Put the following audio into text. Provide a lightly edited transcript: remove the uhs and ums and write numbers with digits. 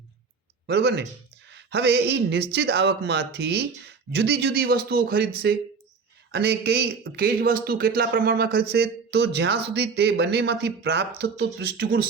બરોબર ને? હવે એ નિશ્ચિત આવકમાંથી જુદી જુદી વસ્તુઓ ખરીદશે અને કઈ કઈ વસ્તુ કેટલા પ્રમાણમાં ખરીદશે? તો જ્યાં સુધી તે બંનેમાંથી પ્રાપ્ત થતો તુષ્ટિગુણ.